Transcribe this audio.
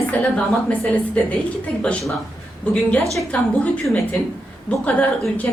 Mesele damat meselesi de değil ki tek başına. Bugün gerçekten bu hükümetin bu kadar ülkenin